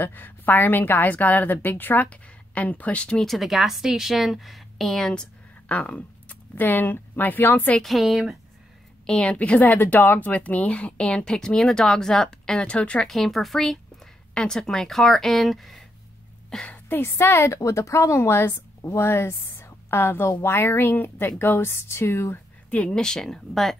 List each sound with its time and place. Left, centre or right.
0.0 s a woman's voice: left
3.3 s a woman's voice: centre
5.1 s speech: centre
7.8 s a woman's voice: centre
9.0 s speech: centre
13.1 s a woman's voice: centre
16.6 s a sound: left
17.0 s speech: left
17.6 s a woman's voice: left
22.8 s speech: centre